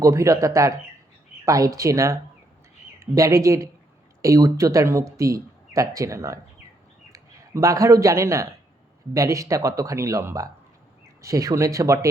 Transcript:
গভীরতা তার পায়ের চেনা, ব্যারেজের এই উচ্চতার মুক্তি তার চেনা নয়। বাঘারু জানে না ব্যারেজটা কতখানি লম্বা। সে শুনেছে বটে।